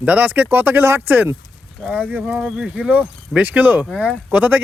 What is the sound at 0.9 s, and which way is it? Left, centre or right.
Speech, right.